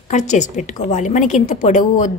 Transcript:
Cut చేసి పెట్టుకోవాలి. మనకి ఇంత పొడవు వద్దు.